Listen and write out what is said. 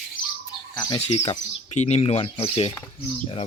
แม่ชีกับพี่นิ่มนวลโอเค เดี๋ยวเรา